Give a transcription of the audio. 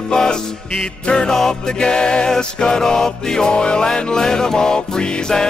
Fuss. He'd turn off the gas, cut off the oil, and let 'em all freeze. And